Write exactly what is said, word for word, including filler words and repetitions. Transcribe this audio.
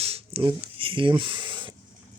І.